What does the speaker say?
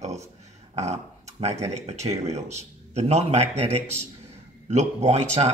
Of magnetic materials. The non-magnetics look whiter.